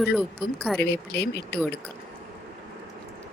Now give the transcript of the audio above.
ഉപ്പും കറിവേപ്പിലയും ഇട്ട് കൊടുക്കാം.